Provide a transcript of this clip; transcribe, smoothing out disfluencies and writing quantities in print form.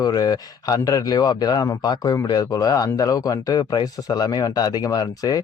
ஒரு 100லேயோ அப்படிலாம் நம்ம பார்க்கவே முடியாது போல். அந்த அளவுக்கு வந்துட்டு ப்ரைஸஸ் எல்லாமே வந்துட்டு அதிகமாக இருந்துச்சு.